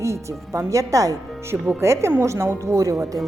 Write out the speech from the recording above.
Квітів. Пам'ятай, що букети можна утворювати.